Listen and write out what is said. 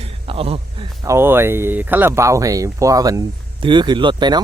เอาไอ้คาราบาวให้พ่อเพิ่นถือขึ้นรถไปนำ